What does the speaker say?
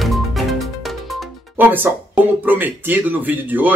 Bom, pessoal, como prometido no vídeo de hoje,